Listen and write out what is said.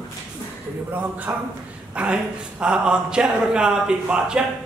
ទៅម្ដងខឹងហើយអង្គចរកាពិបាចិត្ត។